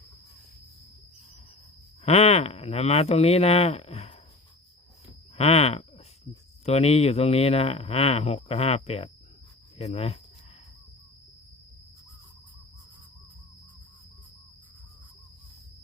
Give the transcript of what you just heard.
5นะมาตรงนี้นะ5ตัวนี้อยู่ตรงนี้นะ56กับ58เห็นไหม